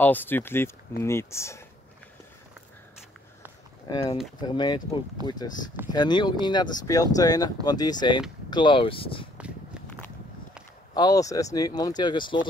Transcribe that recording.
Alsjeblieft niet. En vermijd ook boetes. Ga nu ook niet naar de speeltuinen, want die zijn closed. Alles is nu momenteel gesloten.